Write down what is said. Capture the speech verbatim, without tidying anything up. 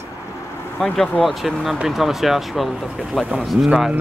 Thank you all for watching. I've been Thomas Ashwell. Don't forget to like, comment, subscribe.